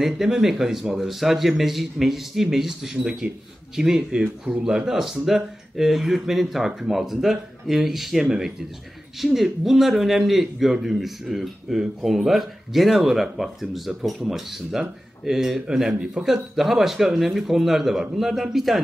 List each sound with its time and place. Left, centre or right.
0.0 s a man's voice: centre